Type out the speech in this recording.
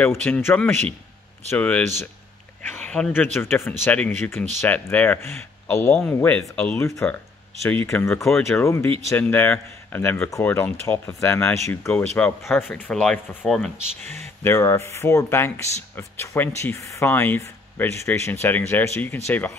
Built-in drum machine. So there's hundreds of different settings you can set there, along with a looper. So you can record your own beats in there and then record on top of them as you go as well. Perfect for live performance. There are 4 banks of 25 registration settings there, so you can save a